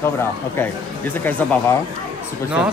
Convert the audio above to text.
Dobra, okej. Jest jakaś zabawa. Super. No,